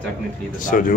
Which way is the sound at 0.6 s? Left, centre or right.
Left.